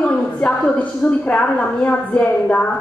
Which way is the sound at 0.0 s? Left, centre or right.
Centre.